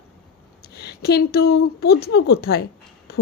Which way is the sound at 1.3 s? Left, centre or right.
Left.